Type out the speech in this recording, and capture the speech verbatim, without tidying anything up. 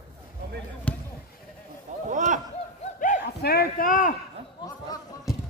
Acerta!